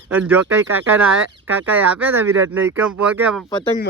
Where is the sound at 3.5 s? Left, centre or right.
Centre.